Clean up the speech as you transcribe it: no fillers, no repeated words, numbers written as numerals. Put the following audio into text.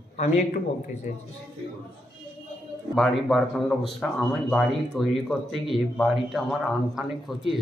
আমি একটু বলতে চাইছি। বাড়ি বারখন্ড বসরা। আমি বাড়ি তৈরি করতে গিয়ে বাড়িটা আমার আমফানে ক্ষতি।